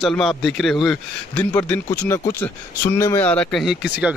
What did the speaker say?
चल में आप देख रहे होंगे दिन पर दिन कुछ न कुछ सुनने में आ रहा, कहीं किसी का।